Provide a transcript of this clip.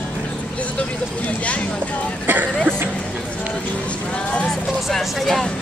Al revés.